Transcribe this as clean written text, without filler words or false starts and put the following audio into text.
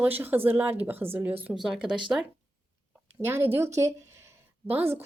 Savaşa hazırlar gibi hazırlıyorsunuz arkadaşlar. Yani diyor ki bazı